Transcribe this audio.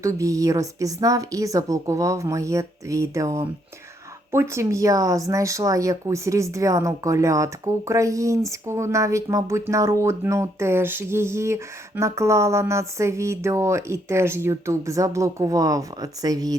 Її розпізнав і заблокував моє відео. Потім я знайшла якусь різдвяну колядку українську, навіть, мабуть, народну, теж її наклала на це відео, і теж YouTube заблокував це відео.